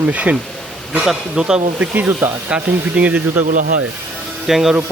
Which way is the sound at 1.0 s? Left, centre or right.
Centre.